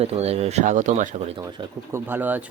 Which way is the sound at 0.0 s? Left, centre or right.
Right.